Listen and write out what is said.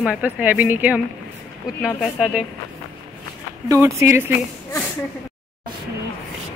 हमारे पास है भी नहीं कि हम उतना पैसा दें। Dude seriously.